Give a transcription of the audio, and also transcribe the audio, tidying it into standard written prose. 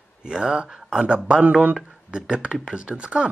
Yeah, and abandoned the deputy president's camp.